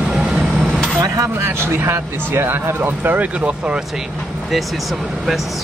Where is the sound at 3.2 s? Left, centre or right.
Right.